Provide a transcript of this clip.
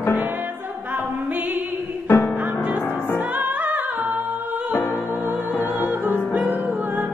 Cares about me? I'm just a soul who's blue.